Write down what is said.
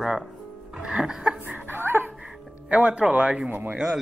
É uma trollagem, mamãe. Olha.